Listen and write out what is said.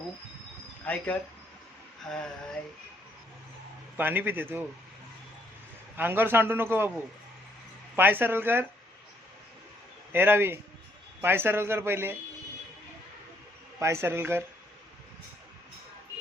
हाय कर, हाय. पाणी पिते तू? अंगावर सांडू नको बाबू. पाय सरळ कर. हे रावी, पाय सरळ कर पहिले, पाय सरळ कर.